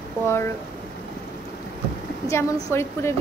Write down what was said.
পর যেমন ফরিদপুরের।